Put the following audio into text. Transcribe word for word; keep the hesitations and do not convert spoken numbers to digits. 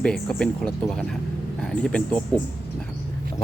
เบรกก็เป็นคนละตัวกันฮะอ่าอันนี้จะเป็นตัวปุ่มนะครับแต่ว่า